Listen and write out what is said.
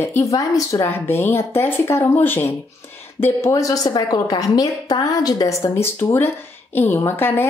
E vai misturar bem até ficar homogêneo. Depois você vai colocar metade desta mistura em uma caneca.